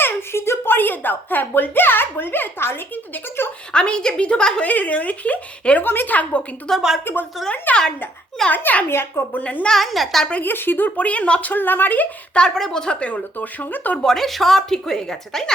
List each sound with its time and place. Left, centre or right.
0.0 s speech: left
3.7 s a woman's voice: centre
4.6 s speech: left
5.8 s a woman's voice: left
6.7 s a woman's voice: centre
7.0 s a woman's voice: left
7.5 s speech: left
8.9 s speech: left
9.4 s a woman's voice: left
9.7 s a woman's voice: centre
10.4 s speech: left
12.5 s a woman's voice: centre
13.3 s speech: left
14.0 s a woman's voice: centre